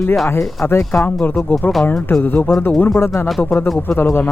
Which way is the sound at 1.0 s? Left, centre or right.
Left.